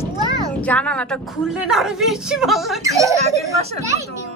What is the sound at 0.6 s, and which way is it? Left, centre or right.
A woman's voice, centre.